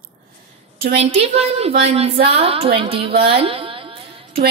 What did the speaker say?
21 ones are 21.